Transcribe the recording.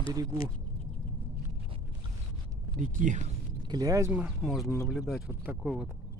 Берегу реки Клязьма можно наблюдать вот такой вот.